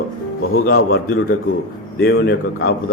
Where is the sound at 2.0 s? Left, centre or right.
Left.